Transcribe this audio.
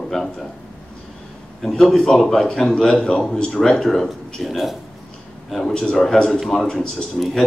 About that. And he'll be followed by Ken Gledhill, who's director of GeoNet, which is our hazards monitoring system. He